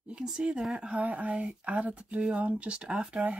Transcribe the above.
You can see there how I added the blue on just after I